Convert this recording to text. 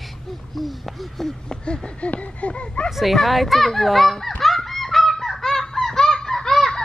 Say hi to the vlog.